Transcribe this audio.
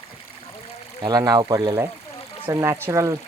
ह्याला नाव पडलेलं आहे. It's a natural.